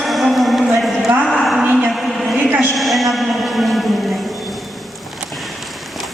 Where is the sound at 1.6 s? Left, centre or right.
Right.